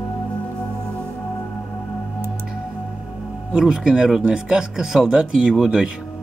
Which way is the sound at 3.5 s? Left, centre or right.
Centre.